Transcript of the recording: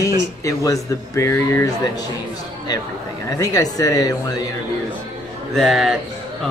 It was the barriers that changed everything. And I think I said it in one of the interviews that.